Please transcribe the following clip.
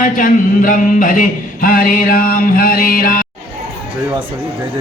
Chandram Bhaje. Hare Ram Hare Ram. Jai Vasavi, Jai Jai.